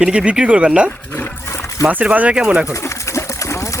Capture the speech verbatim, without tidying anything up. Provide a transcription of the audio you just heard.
তিনি কি বিক্রি করবেন না? মাছের বাজার কেমন এখন?